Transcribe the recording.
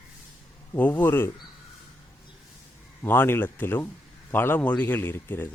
ஒவ்வொரு மாநிலத்திலும் பல மொழிகள் இருக்கிறது.